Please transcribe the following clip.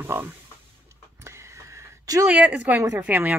Juliet is going with her family on